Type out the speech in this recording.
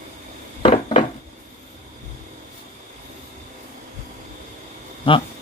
Đó.